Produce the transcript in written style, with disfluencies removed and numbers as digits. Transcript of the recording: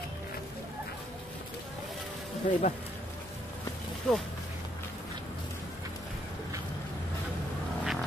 Ito iba. Let's go.